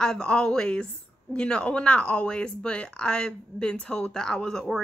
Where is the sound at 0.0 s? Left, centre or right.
Centre.